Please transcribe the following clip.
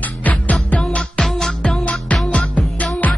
Don't want, don't want, don't want, don't want, don't want.